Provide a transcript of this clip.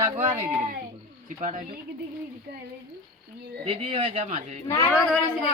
দিদি হয়ে যা মাঝে।